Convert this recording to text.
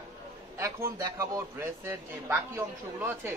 এখন দেখাবো ড্রেসের যে বাকি অংশগুলো আছে।